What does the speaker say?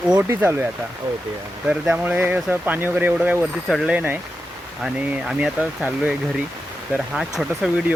ओहोटी चालू आहे आता. हो ते. तर त्यामुळे असं पाणी वगैरे एवढं काही वरती चढलंय नाही आणि आम्ही आता चाललो आहे घरी. तर हा छोटासा व्हिडिओ.